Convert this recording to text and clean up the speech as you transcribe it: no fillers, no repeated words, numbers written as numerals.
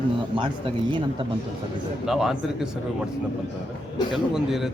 ಮಾಡಿಸಿದಾಗ ಏನಂತ ಬಂತು ಸರ್ ಇದು? ನಾವು ಆಂತರಿಕ ಸರ್ವೆ ಮಾಡ್ತೀನಪ್ಪ ಅಂತಂದರೆ ಕೆಲವೊಂದು ಏರಿಯಾ.